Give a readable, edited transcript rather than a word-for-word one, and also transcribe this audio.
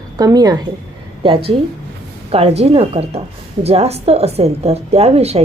कमी आहे त्याची काळजी न करता जास्त असेल तर त्याविषयी.